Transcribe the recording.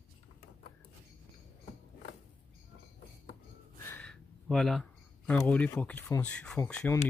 Voilà, un relais pour qu'il fonctionne.